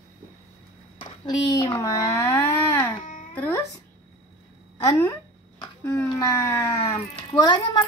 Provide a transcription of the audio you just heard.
5. Terus 6. Bolanya mana?